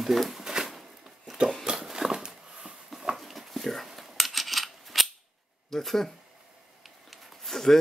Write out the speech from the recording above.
The top here. That's it.